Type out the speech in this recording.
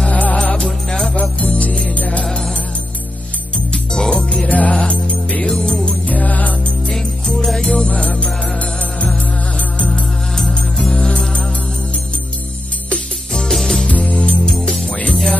Bonna bakutenda, boogera beewuunya enkula yo maama. Mwenya.